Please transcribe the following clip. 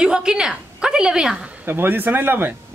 हो कि ना कथि लेबै अहाँ? त भौजी से नहीं लेबै।